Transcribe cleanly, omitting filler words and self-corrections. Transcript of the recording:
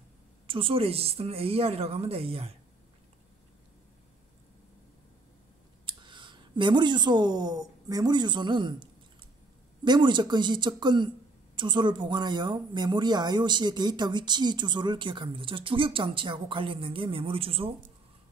주소 레지스터는 AR이라고 하면 AR. 메모리 주소는 메모리 접근 시 접근 주소를 보관하여 메모리 IOC의 데이터 위치 주소를 기억합니다. 저 주기억 장치하고 관련된 게 메모리 주소.